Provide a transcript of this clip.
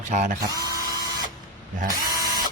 ช้านะครับ นะฮะ